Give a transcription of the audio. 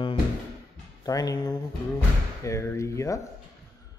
Dining room area.